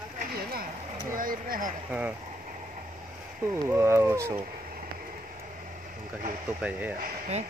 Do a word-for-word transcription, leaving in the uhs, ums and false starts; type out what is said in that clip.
Iya nah, iya rehat. Heeh. Uh, anguso. Enggak YouTube aja ya. Hah?